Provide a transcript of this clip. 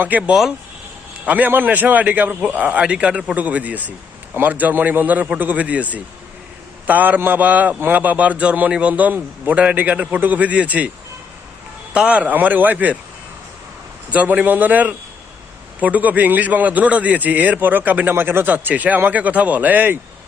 আমাকে বল। আমি আমার ন্যাশনাল আইডি কার্ডের ফটোকপি দিয়েছি, আমার জন্ম নিবন্ধনের ফটোকপি দিয়েছি, তার মা বাবার জন্ম নিবন্ধন ভোটার আইডি কার্ডের ফটোকপি দিয়েছি, তার আমার ওয়াইফের জন্ম নিবন্ধনের ফটোকপি ইংলিশ বাংলা দুটোটা দিয়েছি। এরপরও কাবিননামা কেন চাচ্ছে? সে আমাকে কথা বল। এই।